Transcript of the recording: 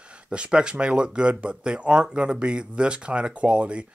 The specs may look good, but they aren't going to be this kind of quality.